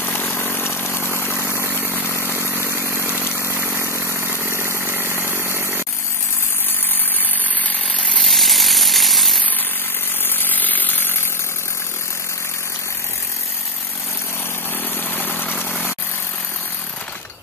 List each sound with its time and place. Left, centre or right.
0.0 s chainsaw: left
0.7 s vehicle: left
2.7 s chainsaw: right
3.1 s chainsaw: left
3.7 s vehicle: right
4.8 s chainsaw: right
7.6 s chainsaw: centre
8.2 s chainsaw: centre
10.2 s chainsaw: left
15.1 s vehicle: left